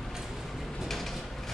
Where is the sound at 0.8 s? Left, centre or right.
Centre.